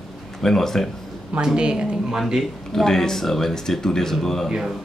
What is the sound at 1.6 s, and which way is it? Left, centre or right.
Speech, right.